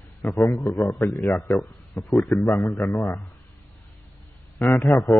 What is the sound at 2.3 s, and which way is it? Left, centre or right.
Speech, left.